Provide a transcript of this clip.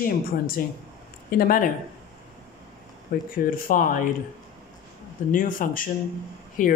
GMPrinting. In the menu, we could find the new function here.